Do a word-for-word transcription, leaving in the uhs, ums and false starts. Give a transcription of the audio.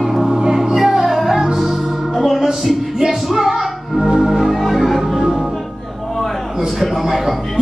Yes. I'm going to my seat. Yes, Lord. Let's cut my mic off.